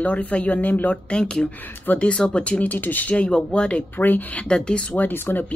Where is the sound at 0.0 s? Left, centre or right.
Left.